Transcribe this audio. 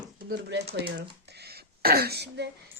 Bunları buraya koyuyorum. Şimdi.